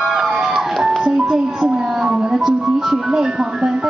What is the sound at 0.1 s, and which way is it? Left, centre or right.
Music, centre.